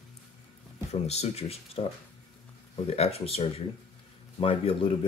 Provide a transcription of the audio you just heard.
From the sutures, stop, or the actual surgery, might be a little bit.